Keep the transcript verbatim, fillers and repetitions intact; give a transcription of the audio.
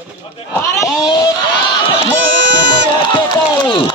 और बहुत ही बढ़िया टैकल।